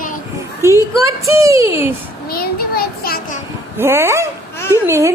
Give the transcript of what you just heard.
কি করছিস? হ্যাঁ, তুই মেহেন্দি।